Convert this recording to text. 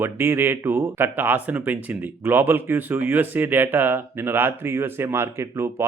వడ్డీ rate cut ఆశను పెంచింది. Global cues USA data నిన్న రాత్రి యుఎస్ఏ మార్కెట్లు.